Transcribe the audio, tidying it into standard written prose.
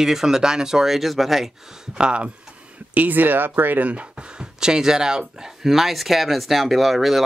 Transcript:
TV from the dinosaur ages, but hey, easy to upgrade and change that out. Nice cabinets down below. I really